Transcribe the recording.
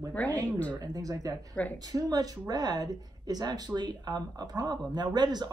With anger and things like that. Right. Too much red is actually a problem. Now, red is